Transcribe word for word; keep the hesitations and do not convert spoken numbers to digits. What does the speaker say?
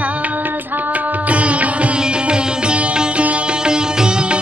Radha.